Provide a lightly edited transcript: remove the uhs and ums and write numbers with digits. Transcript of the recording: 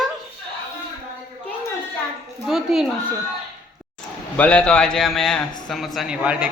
દૂધીનું છે. ભલે, તો આજે અમે સમોસાની વાલટી.